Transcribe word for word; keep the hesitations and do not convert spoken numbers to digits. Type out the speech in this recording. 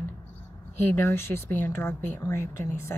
He knows she's being drug beaten, raped, and he said